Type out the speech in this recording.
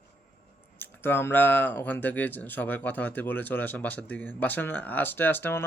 তো আমরা ওখান থেকে সবাই কথাবার্তা বলে চলে আসলাম বাসার দিকে। বাসা আসতে আসতে মনে।